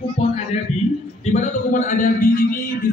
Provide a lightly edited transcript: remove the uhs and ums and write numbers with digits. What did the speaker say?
Kupon Adabi, di mana untuk kupon Adabi ini.